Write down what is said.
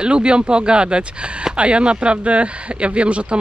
Lubią pogadać, a ja naprawdę, ja wiem, że to